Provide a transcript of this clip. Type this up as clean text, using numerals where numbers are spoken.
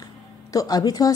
तो अभी थोड़ा।